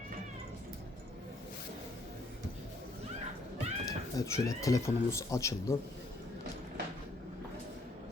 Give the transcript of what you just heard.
Evet, şöyle telefonumuz açıldı.